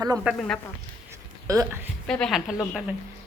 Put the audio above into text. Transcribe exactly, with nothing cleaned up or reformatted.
พัดลมแป๊บนึงนะปอ เออไปไปหันพัดลมแป๊บนึง